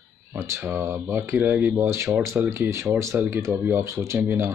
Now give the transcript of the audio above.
अच्छा, बाकी रह गई बात शॉर्ट सेल की। शॉर्ट सेल की तो अभी आप सोचें भी ना।